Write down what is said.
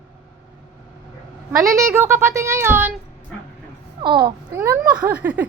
Maliligo ka pati ngayon. Oh, tingnan mo.